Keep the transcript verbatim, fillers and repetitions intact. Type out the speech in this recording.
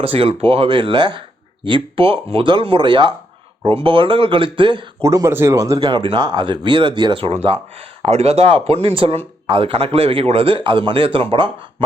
ரசிகர்கள் போகவே இல்லை. இப்போது முதல் முறையாக ரொம்ப வருடங்கள் கழித்து குடும்ப ரசிகர்கள் வந்திருக்காங்க அப்படின்னா அது வீர தீர சூரன் தான். அப்படி பார்த்தா பொன்னியின் செல்வன் அது கணக்கிலே வைக்கக்கூடாது, அது மணிரத்னம் படம்.